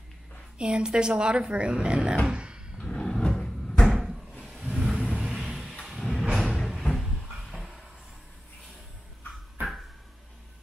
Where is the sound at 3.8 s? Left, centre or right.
Centre.